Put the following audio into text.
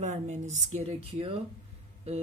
Vermeniz gerekiyor.